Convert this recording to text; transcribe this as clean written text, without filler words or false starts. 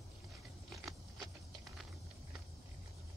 (no speech)